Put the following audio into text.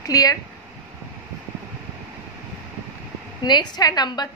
Clear? Next है number.